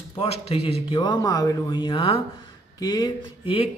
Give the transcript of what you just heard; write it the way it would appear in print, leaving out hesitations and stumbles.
સ્પષ્ટ થઈ જાય છે. કહેવામાં આવેલું અહીંયા કે એક.